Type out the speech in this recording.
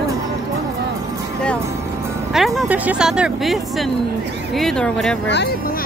I don't know, there's just other booths and food or whatever.